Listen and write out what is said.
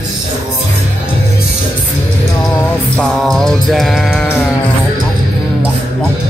All fall down.